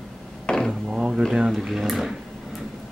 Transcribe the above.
Let them all go down together.